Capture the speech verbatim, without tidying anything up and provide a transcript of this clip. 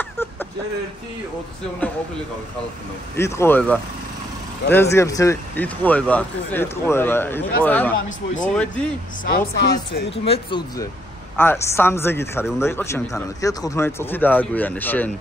ჯერ ერთი ოთხზე უნდა ყოფილიყავი ხალხნო. იტყუება. დეზგებს იტყუება, იტყუება, იტყუება. მოვედი ოთხის თხუთმეტ წუთზე. ა სამზე გითხარი, უნდა იყო ჩემთან მეთქი და თხუთმეტი წუთი დააგვიანე შენ.